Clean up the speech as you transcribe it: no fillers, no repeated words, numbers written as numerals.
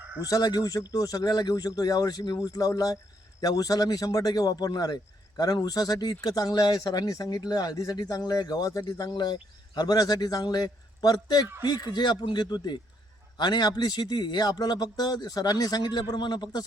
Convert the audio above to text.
ऊसाला घेऊ शकतो, सगळ्याला घेऊ शकतो. यावर्षी मी ऊस लावला आहे, त्या ऊसाला मी 100% वापरणार आहे, कारण ऊसासाठी इतकं चांगलं आहे. सरांनी सांगितलं, हळदीसाठी चांगलं आहे, गव्हासाठी चांगलं आहे, हरभऱ्यासाठी चांगलं आहे. प्रत्येक पीक जे आपण घेतो ते आणि आपली शेती हे आपल्याला फक्त सरांनी सांगितल्याप्रमाणे फक्त.